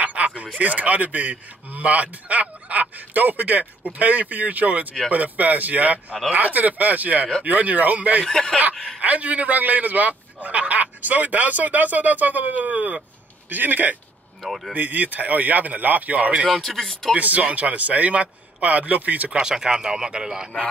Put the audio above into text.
It's gonna be mad. Don't forget, we're paying for your insurance for the first year. Yeah, I know. After the first year, you're on your own, mate. And you're in the wrong lane as well. Oh, yeah. Slow it down, slow it down, slow it down, slow it down. Did you indicate? No, I didn't. Oh, you're having a laugh, you are, isn't it? I'm too busy talking. This is what I'm trying to say, man. Oh, I'd love for you to crash on cam now, I'm not going to lie. Nah.